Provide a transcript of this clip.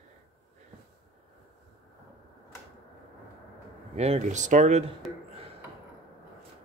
Yeah, get started.